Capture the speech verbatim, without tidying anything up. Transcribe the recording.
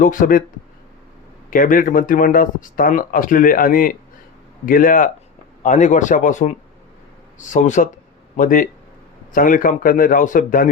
लोकसभेत कॅबिनेट मंत्रिमंडळात स्थान असलेले आणि गेल्या अनेक वर्षापासून संसदमध्ये चांगले काम करणारे रावसाहेब दानवे.